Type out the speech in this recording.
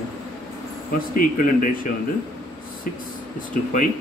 First equivalent ratio வந்து 6:5.